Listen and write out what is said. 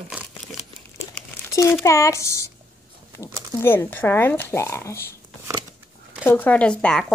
Two packs, then Prime Clash. Code card is back.